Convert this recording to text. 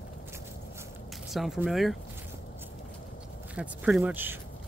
Sound familiar? That's pretty much